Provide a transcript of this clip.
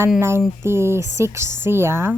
196 siya.